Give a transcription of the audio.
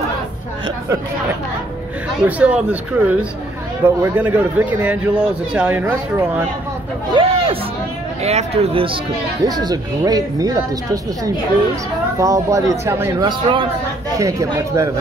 Okay. We're still on this cruise, but we're going to go to Vic and Angelo's Italian restaurant. Yes! After this, this is a great meetup, this Christmas Eve cruise, followed by the Italian restaurant. Can't get much better than